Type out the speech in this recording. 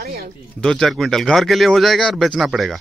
2-4 quintal घर के लिए हो जाएगा और बेचना पड़ेगा।